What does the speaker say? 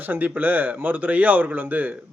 சந்திப்புல மருத்துவர் ஐயா அவர்கள் வந்து